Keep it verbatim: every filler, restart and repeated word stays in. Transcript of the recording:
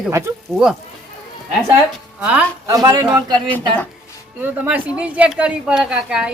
સાચું? ઉવ્વ. હે સાહેબ? હા. અમારે લોન કરવી ને તાર. તો તમારે સિબિલ ચેક કરવી પડે કાકા.